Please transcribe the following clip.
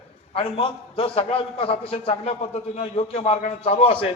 आणि मग जर सगळा विकास अतिशय चांगल्या पद्धतीनं योग्य मार्गाने चालू असेल.